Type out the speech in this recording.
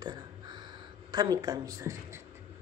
たら、カミカミされちゃって。